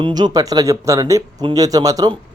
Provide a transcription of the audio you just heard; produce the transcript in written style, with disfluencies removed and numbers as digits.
పుంజు పెట్టగా చెప్తున్నానండి. పుంజు అయితే మాత్రం